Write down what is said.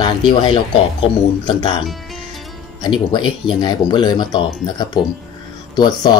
างที่ว่าให้เรากรอกข้อมูลต่างๆ อันนี้ผมก็เอ๊ะยังไงผมก็เลยมาตอบนะครับผม ตรวจสอบ